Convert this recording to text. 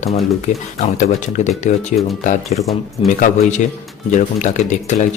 আমার লুকে অমিতাভ বচ্চনকে দেখতে পাচ্ছি এবং তার যেরকম মেকআপ হয়েছে, যেরকম তাকে দেখতে লাগছে।